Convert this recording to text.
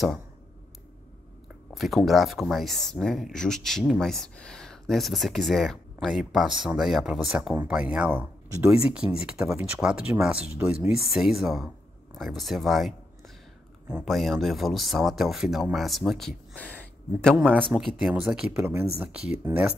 Ó. Fica um gráfico mais, né, justinho, mas, né, se você quiser aí passando aí, ó, para você acompanhar, ó, de 2:15, que estava 24 de março de 2006, ó, aí você vai acompanhando a evolução até o final máximo aqui. Então, o máximo que temos aqui, pelo menos aqui nesta